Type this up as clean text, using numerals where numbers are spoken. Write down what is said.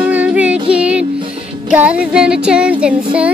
Over again. God has never changed and the sun.